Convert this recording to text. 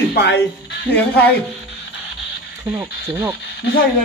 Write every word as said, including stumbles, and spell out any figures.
ไป เสียงใคร ข้างนอกเสียงข้างนอก ไม่ใช่เลย